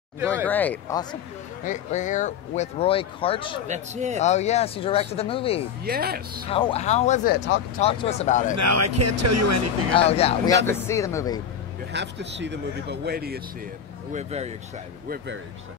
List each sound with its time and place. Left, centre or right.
0.5 s speech: centre
1.6 s speech: left
3.6 s speech: right
4.2 s speech: left
5.9 s speech: right
6.4 s speech: centre
7.4 s speech: left
7.8 s speech: centre
8.5 s speech: right
9.9 s speech: centre
11.9 s speech: right